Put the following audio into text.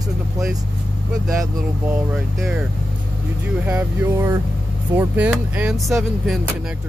Into place with that little ball right there. You do have your 4-pin and 7-pin connector.